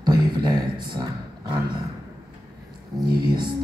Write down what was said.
Появляется она, невеста.